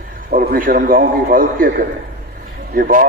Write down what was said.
और अपनी शर्मगाहों की हिफाजत किया करें। ये बात।